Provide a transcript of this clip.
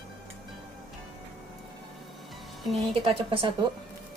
Ini kita coba satu.